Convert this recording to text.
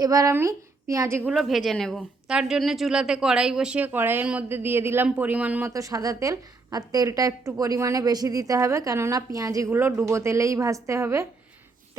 এবার আমি পেঁয়াজিগুলো ভেজে নেব। তার জন্য চুলাতে কড়াই বসিয়ে কড়াইয়ের মধ্যে দিয়ে দিলাম পরিমাণ মতো সাদা তেল। আর তেলটা একটু পরিমাণে বেশি দিতে হবে, কেননা পেঁয়াজিগুলো ডুবো তেলেই ভাজতে হবে।